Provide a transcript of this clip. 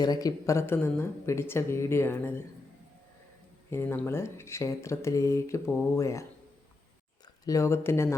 ചിറക്കിപ്പുറത്ത് നിന്ന് പിടിച്ച വീഡിയോ ആണിത്. ഇനി നമ്മൾ ക്ഷേത്രത്തിലേക്ക് പോവുകയാണ്. ലോകത്തിന്റെ.